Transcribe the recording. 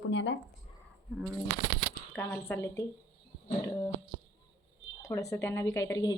पुण्याला कामाला चालले ते, तर थोडंसं त्यांना बी काहीतरी घ्यायचं.